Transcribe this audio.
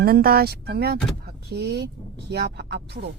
않는다 싶으면 바퀴 기아 앞으로.